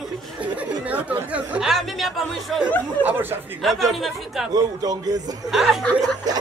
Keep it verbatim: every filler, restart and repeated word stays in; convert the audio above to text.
Ah, mimi hapa mwisho. Hapo ushafika. Hapa nimefika. Wewe utaongeza.